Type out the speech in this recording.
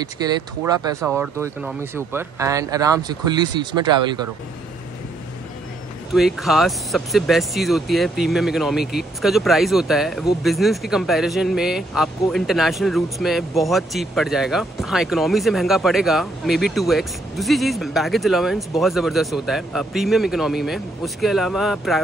के लिए थोड़ा पैसा और दो इकोनॉमी से ऊपर एंड आराम से खुली सीट्स में ट्रैवल करो। तो एक ख़ास सबसे बेस्ट चीज़ होती है प्रीमियम इकोनॉमी की, इसका जो प्राइस होता है वो बिजनेस के कंपैरिजन में आपको इंटरनेशनल रूट्स में बहुत चीप पड़ जाएगा। हाँ, इकोनॉमी से महंगा पड़ेगा, may be 2x। दूसरी चीज़, बैगेज अलाउंस बहुत ज़बरदस्त होता है प्रीमियम इकोनॉमी में। उसके अलावा।